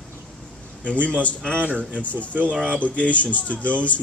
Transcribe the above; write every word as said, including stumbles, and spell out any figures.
And we must honor and fulfill our obligations to those who